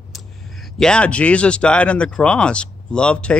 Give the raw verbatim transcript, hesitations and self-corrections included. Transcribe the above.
Yeah, Jesus died on the cross. Love takes